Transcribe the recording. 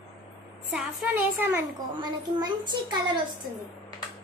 Saffron వేసామనుకో మనకి మంచి colour వస్తుంది.